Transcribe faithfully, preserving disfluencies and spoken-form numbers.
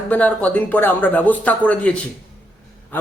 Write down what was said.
না আর কদিন পরে, আমরা ব্যবস্থা করে দিয়েছি।